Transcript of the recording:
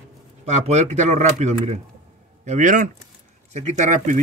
Para poder quitarlo rápido, miren. ¿Ya vieron? Se quita rápido.